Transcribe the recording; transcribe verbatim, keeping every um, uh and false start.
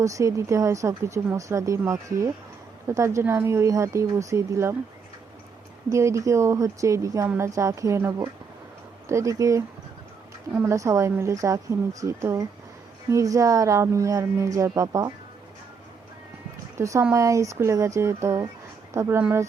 বসিয়ে দিতে হয় সব কিছু মশলা দিয়ে মাখিয়ে, তো তার জন্য আমি ওই হাতেই বসিয়ে দিলাম। দিয়ে ওইদিকে ও হচ্ছে, এদিকে আমরা চা খেয়ে নেবো। তো এদিকে আমরা সবাই মিলে চা খেয়ে নিচ্ছি। তো মির্জা আর আমি আর মির্জার পাপা। তো সময় স্কুলে গেছে, তো তারপর আমরা।